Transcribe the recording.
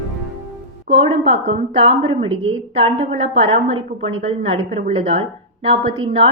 கோடம்பாக்கம் தாம்பரம் இடையே தண்டவாள பராமரிப்பு பணிகள் நடைபெறவுள்ளதால் 44.